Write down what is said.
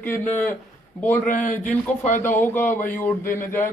लेकिन बोल रहे हैं जिनको फायदा होगा वही वोट देने जाएगा।